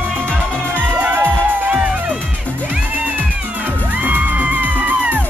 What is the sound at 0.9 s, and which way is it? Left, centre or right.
Music, right.